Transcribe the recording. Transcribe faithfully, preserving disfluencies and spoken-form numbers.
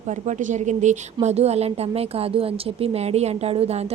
పొరపాటు జరిగింది, మధు అలాంటి అమ్మాయి కాదు అని చెప్పి మ్యాడీ అంటాడు. దాంతో.